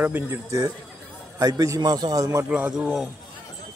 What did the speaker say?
மழை பெஞ்சிடுது. ஐப்பசி மாதம் அது மட்டும் அதுவும்.